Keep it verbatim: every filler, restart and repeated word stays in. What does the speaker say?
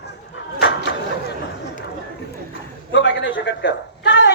तो बाकी नाही शकत कर. काय?